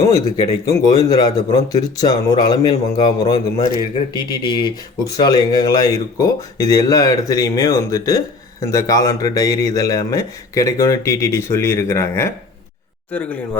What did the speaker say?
இது கிடைக்கும். கோவிந்தராஜபுரம், திருச்சானூர், அலமேல் மங்காபுரம் இது மாதிரி இருக்கிற TTD book stall எங்கெங்கெல்லாம் இருக்கோ இது எல்லா இடத்துலையுமே வந்துட்டு இந்த காலண்டர், டைரி இதெல்லாமே கிடைக்கும்னு டிடிடி சொல்லியிருக்கிறாங்க. பக்தர்களின்.